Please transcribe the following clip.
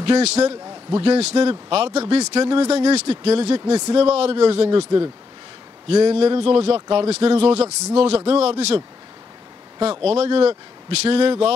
Bu gençleri artık biz kendimizden geçtik. Gelecek nesile bari bir özen gösterin. Yeğenlerimiz olacak, kardeşlerimiz olacak, sizin de olacak değil mi kardeşim? Ha, ona göre bir şeyleri daha